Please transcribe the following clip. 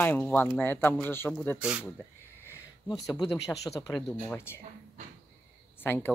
В ванной, там уже що буде, то й буде. Ну все, будемо зараз щось придумувати. Санька.